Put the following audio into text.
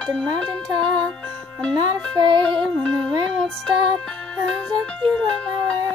The mountaintop, I'm not afraid when the rain won't stop. I you light my way.